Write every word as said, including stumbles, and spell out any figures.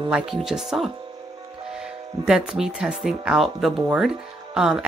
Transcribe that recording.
Like you just saw. That's me testing out the board. Um,